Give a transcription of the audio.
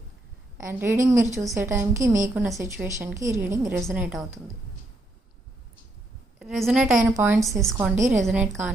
And reading మీరు చూసే టైంకి మీకున్న సిచ్యువేషన్కి రీడింగ్ రెజొనేట్ అవుతుంది. రెజొనేట్ అయిన పాయింట్స్ తీసుకోండి, రెజొనేట్ కాని.